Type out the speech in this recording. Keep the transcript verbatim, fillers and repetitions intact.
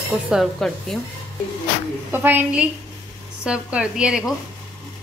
को सर्व करती हूँ। तो फाइनली सर्व कर दिया, देखो।